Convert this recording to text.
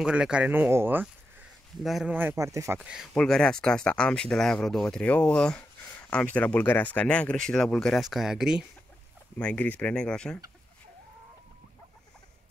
Singurele care nu ouă, dar în mare parte fac. Bulgăreasca asta am și de la ea vreo 2-3 ouă. Am și de la bulgăreasca neagră și de la bulgăreasca aia gri, mai gri spre negru așa.